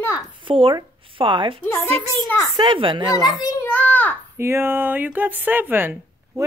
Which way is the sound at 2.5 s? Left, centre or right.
Right.